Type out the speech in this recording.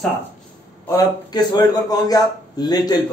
और अब किस वर्ड पर पहुंच गए आप? लिटिल।